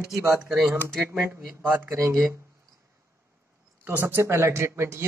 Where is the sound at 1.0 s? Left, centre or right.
Right.